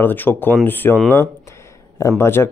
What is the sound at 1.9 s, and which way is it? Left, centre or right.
Speech, left.